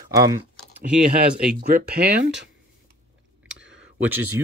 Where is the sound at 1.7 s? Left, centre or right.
Right.